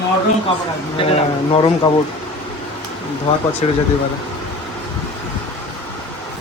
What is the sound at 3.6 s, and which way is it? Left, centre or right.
Speech, left.